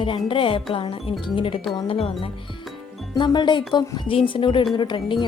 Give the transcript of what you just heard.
2:30 ആയപ്പോഴാണ് എനിക്കിങ്ങനൊരു തോന്നൽ വന്നത്. നമ്മളുടെ ഇപ്പം ജീൻസിന്റെ കൂടെ ഇടുന്നൊരു ട്രെൻഡിങ്.